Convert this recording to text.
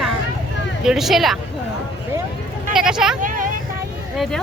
150ला. त्या कशा?